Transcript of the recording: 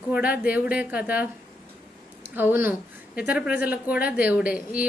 కూడా దేవుడే కదా? అవును, ఇతర ప్రజలకు కూడా దేవుడే. ఈ